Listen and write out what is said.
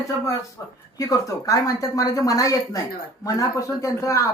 हे करतो. काय म्हणतात मला ते मना येत नाही. धन्यवाद. मनापासून त्यांचा.